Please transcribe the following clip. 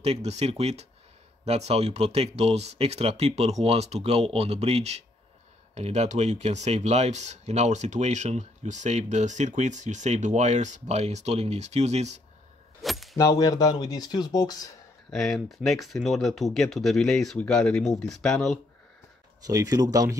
Protect the circuit. That's how you protect those extra people who wants to go on the bridge, and in that way you can save lives. In our situation, you save the circuits, you save the wires by installing these fuses. Now we are done with this fuse box, and next, in order to get to the relays, we got to remove this panel. So if you look down